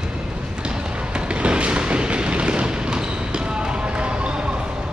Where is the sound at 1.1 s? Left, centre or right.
Right.